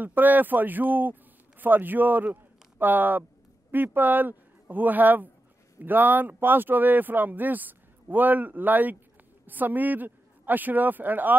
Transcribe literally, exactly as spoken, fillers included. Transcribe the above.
Pray for you, for your uh, people who have gone, passed away from this world, like Samir Ashraf and all.